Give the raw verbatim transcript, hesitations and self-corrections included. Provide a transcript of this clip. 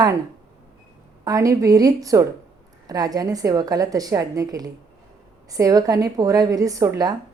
आण आणि विहिरीत सोड. राजाने सेवकाला तशी आज्ञा केली. सेवकाने पोहरा विहिरीत सोडला.